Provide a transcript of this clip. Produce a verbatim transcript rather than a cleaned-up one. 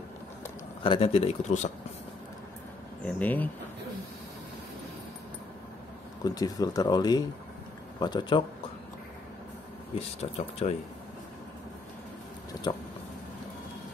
Karetnya tidak ikut rusak. Ini kunci filter oli, apa cocok? Wis cocok coy, cocok.